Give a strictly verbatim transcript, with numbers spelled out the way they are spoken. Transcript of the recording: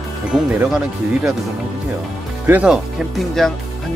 계곡 내려가는 길이라도 좀 해주세요. 그래서 캠핑장 한